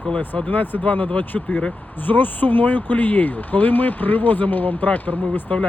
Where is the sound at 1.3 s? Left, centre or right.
Centre.